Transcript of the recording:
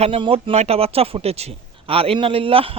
এখানে মোট 9টা বাচ্চা ফুটেছে। আর ইন্নালিল্লাহ।